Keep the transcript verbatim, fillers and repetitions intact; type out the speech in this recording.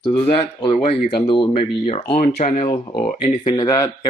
to do that. Otherwise, you can do maybe your own channel or anything like that.